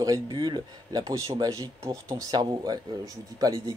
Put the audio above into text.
Red Bull, la potion magique pour ton cerveau. Ouais, je vous dis pas les dégâts.